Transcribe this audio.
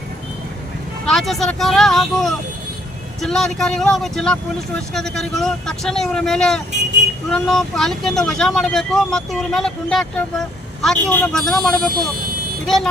ರಾಜ್ಯ ಸರ್ಕಾರ ಹಾಗೂ ಜಿಲ್ಲಾಧಿಕಾರಿಗಳು ಹಾಗೂ ಜಿಲ್ಲಾ ಪೊಲೀಸ್ ವರಿಷ್ಠಾಧಿಕಾರಿಗಳು ತಕ್ಷಣ ಇವರ ಮೇಲೆ, ಇವರನ್ನು ಪಾಲಿಕೆಯಿಂದ ವಜಾ ಮಾಡಬೇಕು ಮತ್ತು ಇವರ ಮೇಲೆ ಗುಂಡಾ ಆಕ್ಟ್ ಹಾಕಿ ಇವ್ರನ್ನ ಬಂಧನ ಮಾಡಬೇಕು. ಇದೇ.